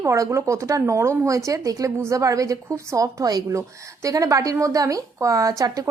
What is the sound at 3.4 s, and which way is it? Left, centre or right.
A woman's voice, right.